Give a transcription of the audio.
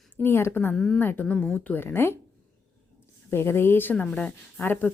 ഇനി ഈ അരപ്പ് നന്നായിട്ടൊന്ന് മൂത്ത് വരണേ. അപ്പോൾ ഏകദേശം നമ്മുടെ അരപ്പ്.